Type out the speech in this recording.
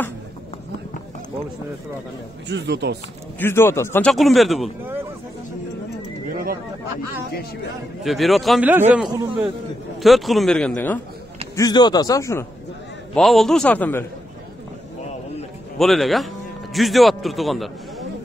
100 деп атабыз. 100 деп атасыз. Канча кулун берди бул? Жок, берип атканын билебиз эми. Кулун берди. Төрт кулун берген дең, а? 100 деп атасыз, а ушуну? Баа болдубу сааттан бери? Боло элек, а? 100 деп атыптыр, туугандар.